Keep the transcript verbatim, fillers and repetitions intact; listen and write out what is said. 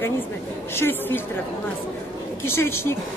Организме шесть фильтров у нас. Кишечник,